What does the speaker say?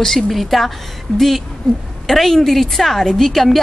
Possibilità di reindirizzare, di cambiare.